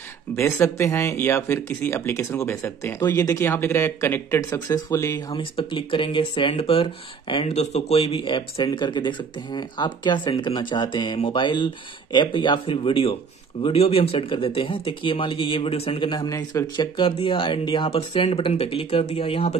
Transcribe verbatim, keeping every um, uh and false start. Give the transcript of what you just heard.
भेज सकते हैं या फिर किसी एप्लीकेशन को भेज सकते हैं। तो ये देखिए यहाँ पर लिख रहा है कनेक्टेड सक्सेसफुली, हम इस पर क्लिक करेंगे सेंड पर। एंड दोस्तों कोई भी ऐप सेंड करके देख सकते हैं। आप क्या सेंड करना चाहते हैं, मोबाइल ऐप या फिर वीडियो। वीडियो भी हम सेंड कर देते हैं। देखिए मान लीजिए ये वीडियो सेंड करना है, हमने इस पर चेक कर दिया एंड यहाँ पर सेंड बटन पर क्लिक कर दिया। यहाँ पर।